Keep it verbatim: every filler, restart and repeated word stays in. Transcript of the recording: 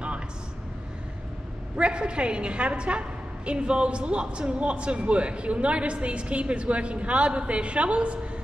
Ice. Replicating a habitat involves lots and lots of work. You'll notice these keepers working hard with their shovels.